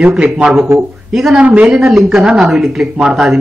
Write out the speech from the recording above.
ನೀವು ಕ್ಲಿಕ್ ಮಾಡಬೇಕು. ಈಗ ನಾನು ಮೇಲಿನ ಲಿಂಕ್ ಅನ್ನ ನಾನು ಇಲ್ಲಿ ಕ್ಲಿಕ್ ಮಾಡ್ತಾ ಇದ್ದೀನಿ.